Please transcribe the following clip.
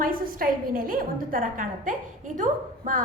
Mysuru style ವೀಣೆಲಿ ಒಂದು ಥರ ಕಾಣುತ್ತೆ ಇದು.